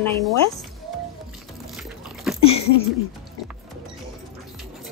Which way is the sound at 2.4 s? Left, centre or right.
Centre.